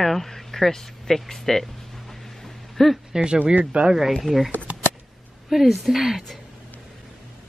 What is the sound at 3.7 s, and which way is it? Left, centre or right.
Speech, right.